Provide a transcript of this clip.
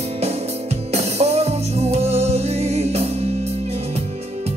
Oh, don't you worry.